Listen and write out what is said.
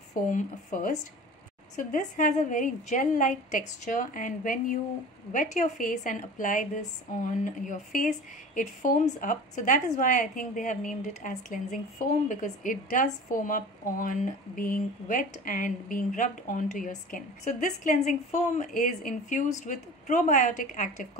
foam first. So this has a very gel-like texture, and when you wet your face and apply this on your face, it foams up. So that is why I think they have named it as cleansing foam, because it does foam up on being wet and being rubbed onto your skin. So this cleansing foam is infused with probiotic active